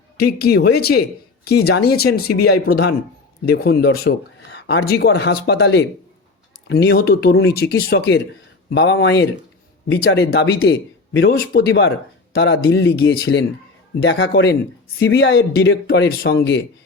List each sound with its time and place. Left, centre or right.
0.2 s speech: left